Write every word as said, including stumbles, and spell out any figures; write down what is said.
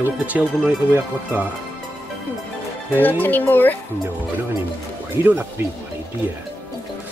Look, the tail going right the way up like that. Hey? Not anymore. No, not anymore. You don't have to be worried, do you?